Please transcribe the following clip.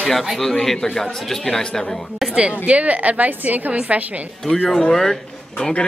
You absolutely hate their guts, so just be nice to everyone. Justin, give advice to incoming freshmen. Do your work, don't get